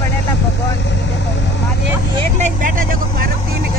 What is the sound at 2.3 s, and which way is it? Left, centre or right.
Vehicle, right.